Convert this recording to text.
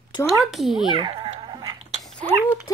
Doggy, settle